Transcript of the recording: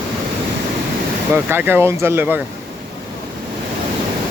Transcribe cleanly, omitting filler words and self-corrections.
बघ काय काय वाहून चाललंय बघा.